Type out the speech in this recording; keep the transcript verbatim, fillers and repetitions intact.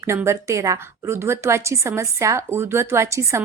Number तेरा, वृद्धत्वाची समस्या. वृद्धत्वाची सम.